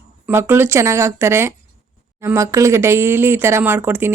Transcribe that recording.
ಮಕ್ಕಳು ಚೆನ್ನಾಗಾಗ್ತಾರೆ. ನಮ್ಮ ಮಕ್ಕಳಿಗೆ ಡೈಲಿ ಈ ಥರ ಮಾಡ್ಕೊಡ್ತೀನಿ.